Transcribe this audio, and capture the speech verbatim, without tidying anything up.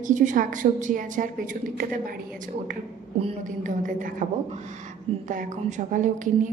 কিছু শাক সবজি আছে, আর পেছন দিকটাতে বাড়ি আছে, ওটা অন্য দিন তোমাদের দেখাবো। তা এখন সকালে ওকে নিয়ে।